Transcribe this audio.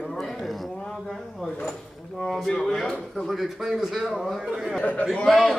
All right, what's going on, Big Will? Looking clean as hell, man. Big man.